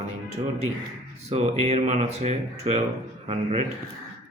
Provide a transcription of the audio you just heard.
Into D. So এ এর মান আছে 1200।